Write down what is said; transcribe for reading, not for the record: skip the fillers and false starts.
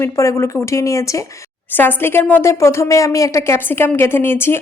Minute পর এগুলোকে উঠিয়ে নিয়েছি। সাসলিকের মধ্যে প্রথমে আমি একটা ক্যাপসিকাম গেঁথে নিয়েছি।